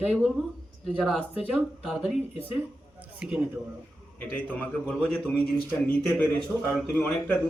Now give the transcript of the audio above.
এটাই বলবো যে যারা আসতে চাও তাড়াতাড়ি এসে শিখে নিতে পারো। এটাই তোমাকে বলবো যে তুমি জিনিসটা নিতে পেরেছো, কারণ তুমি অনেকটা দূর।